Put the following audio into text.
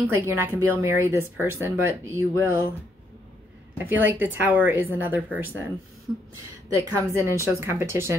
Like you're not going to be able to marry this person, but you will. I feel like the Tower is another person that comes in and shows competition.